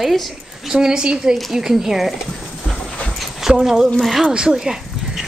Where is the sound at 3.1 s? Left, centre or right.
Centre.